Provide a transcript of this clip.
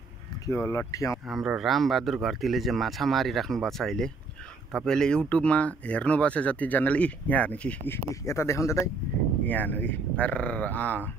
के हो लट्ठी। हाम्रो रामबहादुर घरतीले चाहिँ माछा मारिराख्नु भएको छ अहिले। तपाईँले युट्युबमा हेर्नुभएको छ जतिजनाले। यी यहाँ हेर्नुहोस्, यी यता देखाउनु त दाइ, यहाँ हेर्नु, यी।